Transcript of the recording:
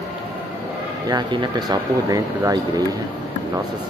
E aqui, né, pessoal, por dentro da igreja Nossa.